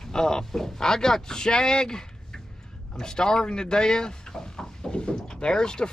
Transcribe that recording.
I got the shag. I'm starving to death. There's the